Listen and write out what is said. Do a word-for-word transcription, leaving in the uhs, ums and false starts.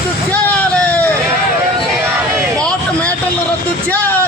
చేయాలి. స్మార్ట్ మీటర్లు రద్దు చేయాలి.